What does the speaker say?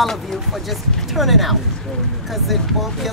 All of you for just turning out, because it won't be a